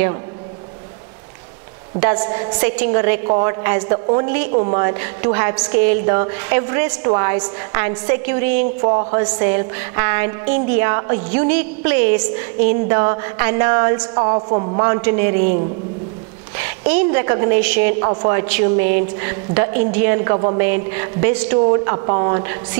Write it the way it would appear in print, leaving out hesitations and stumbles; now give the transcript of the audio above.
Thus setting a record as the only woman to have scaled the Everest twice and securing for herself and India a unique place in the annals of mountaineering. In recognition of her achievements, the Indian government bestowed upon